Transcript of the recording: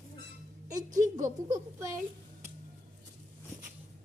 ଏଠି ଗପୁ ଗପୁ ପାଇଁ।